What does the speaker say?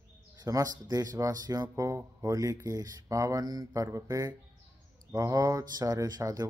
समस्त देशवासियों को होली के इस पावन पर्व पे बहुत सारे साधु।